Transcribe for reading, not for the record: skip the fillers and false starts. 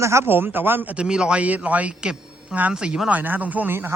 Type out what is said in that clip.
นะครับผมแต่ว่าอาจจะมีรอยเก็บงานสีมาหน่อยนะฮะตรงช่วงนี้นะครับ